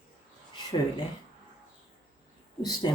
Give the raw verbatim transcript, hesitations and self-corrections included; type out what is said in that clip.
Şöyle. Üstten.